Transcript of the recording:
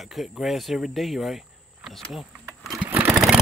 I cut grass every day, right? Let's go.